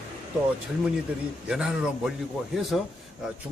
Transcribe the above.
또 젊은이들이 연안으로 몰리고 해서.